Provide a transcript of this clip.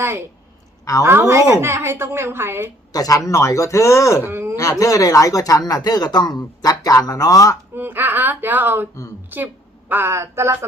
เอา เอาไผกันแน่ ไผต้องเลี้ยงไผ ก็ฉันหน่อยกว่าเธอ เธอได้หลายกว่าฉันน่ะ เธอก็ต้องจัดการละเนาะ อ่ะ เดี๋ยวเอาคลิปแต่ละ